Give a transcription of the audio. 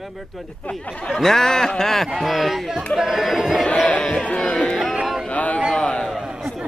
November 23. Nah.